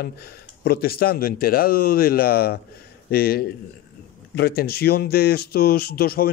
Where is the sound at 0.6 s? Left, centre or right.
Left.